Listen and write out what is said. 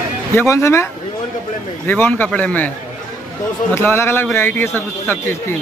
ये कौन से में? रिबॉन कपड़े में। रिबॉन कपड़े में, मतलब अलग अलग वैरायटी है सब चीज़ की।